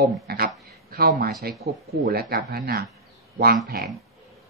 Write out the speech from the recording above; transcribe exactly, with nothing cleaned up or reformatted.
มนะครับ เข้ามาใช้ควบคู่และการพัฒนาวางแผน